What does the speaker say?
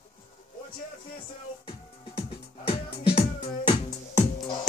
Watch out for yourself. Hurry up and get out of there.